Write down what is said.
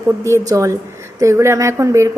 উপর দিয়ে জল। তো এগুলো আমি এখন বের।